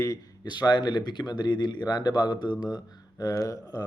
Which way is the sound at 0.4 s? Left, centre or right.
Left.